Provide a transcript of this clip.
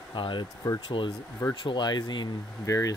It's virtualizing various